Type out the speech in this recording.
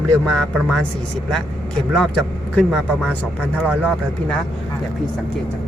เร็วมาประมาณ 40 แล้ว เข็มรอบจะขึ้นมาประมาณ 2,500 รอบแล้วพี่นะเนี่ยพี่สังเกตจาก